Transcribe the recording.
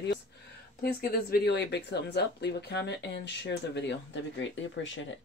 Please give this video a big thumbs up, leave a comment, and share the video. That'd be greatly appreciated.